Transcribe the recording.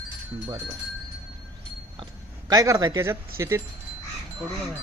बरं बरं. आता काय करताय त्याच्यात शेतीत?